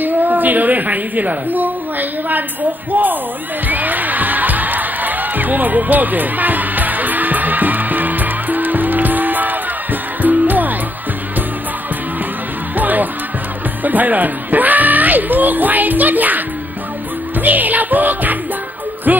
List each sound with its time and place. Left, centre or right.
0.0 s a woman's voice: right
3.6 s music: right
12.7 s music: right
13.8 s speech: right
19.1 s music: right